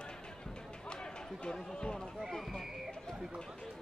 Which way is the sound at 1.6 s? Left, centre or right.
Left.